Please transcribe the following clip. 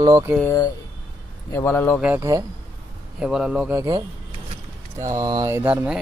Lock, ये वाला lock एक है, ये वाला लॉक एक है। तो इधर में।